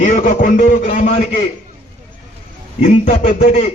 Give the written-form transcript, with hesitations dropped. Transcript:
ఈ యొక్క కొండూరు గ్రామానికి ఇంత పెద్దటి.